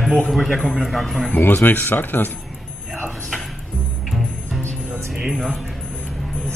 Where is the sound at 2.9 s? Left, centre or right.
Centre.